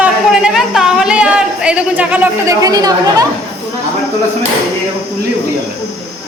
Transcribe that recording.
Lock করে নেবেন তাহলে। আর এই দেখুন চাকা লকটা দেখে নিন আপনারা। আবার তোলার সময় এই যে এরকম তুললেই উঠে যাবে।